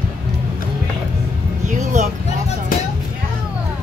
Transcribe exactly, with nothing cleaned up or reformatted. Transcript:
You look awesome.